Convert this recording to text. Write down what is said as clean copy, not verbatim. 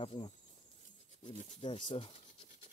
Have one with me today, so.